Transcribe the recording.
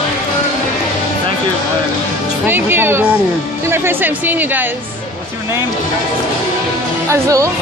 Thank you. Thank you. This is my first time seeing you guys. What's your name? Azul.